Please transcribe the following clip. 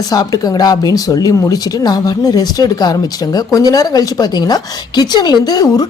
சாப்பிட்டுக்கங்கடா அப்படின்னு சொல்லி முடிச்சுட்டு நான் வரணும் ரெஸ்ட் எடுக்க ஆரம்பிச்சிட்டேங்க. கொஞ்ச நேரம் கழிச்சு பார்த்தீங்கன்னா கிச்சன்லேருந்து உருட்டு.